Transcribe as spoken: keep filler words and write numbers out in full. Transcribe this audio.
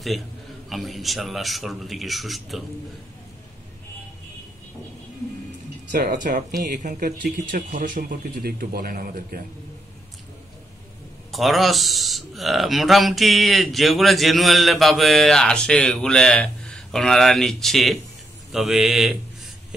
আমি ইনশাল্লাহ সর্বদিকে সুস্থ। স্যার, আচ্ছা, আপনি এখানকার চিকিৎসা খরচ সম্পর্কে যদি একটু বলেন আমাদেরকে। খরচ মোটামুটি যেগুলো জেনুয়াল ভাবে আসে এগুলো ওনারা নিচ্ছে, তবে।